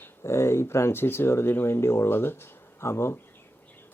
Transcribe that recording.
ഈ ഫ്രാൻസിസ് ജോർജിന് വേണ്ടി ഉള്ളത്. അപ്പം.